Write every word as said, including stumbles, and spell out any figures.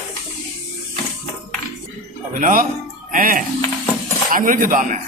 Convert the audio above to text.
ဟုတ်ပြီနော်အဲအမျိုးဖြစ်သွားမယ်။